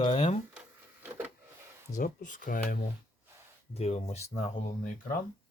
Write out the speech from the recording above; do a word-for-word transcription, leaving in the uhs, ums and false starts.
Запускаємо. Дивимось на головний екран.